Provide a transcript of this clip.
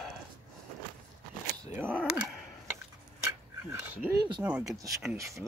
Yes, they are. Yes, it is. Now I get the screws for